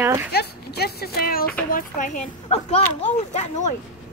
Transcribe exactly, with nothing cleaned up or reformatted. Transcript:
Just, just to say, I also washed my hand. Oh God, what was that noise?